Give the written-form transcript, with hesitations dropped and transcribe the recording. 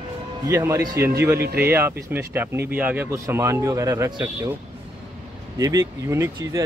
ये हमारी CNG वाली ट्रे है, आप इसमें स्टेपनी भी आ गया, कुछ सामान भी वगैरह रख सकते हो। ये भी एक यूनिक चीज़ है।